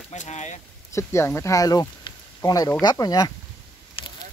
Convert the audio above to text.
1,2 m á. Xích vàng 1,2 m luôn. Con này độ gấp rồi nha.